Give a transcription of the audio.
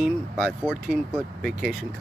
By 14 foot vacation.